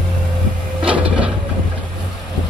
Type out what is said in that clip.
(no speech)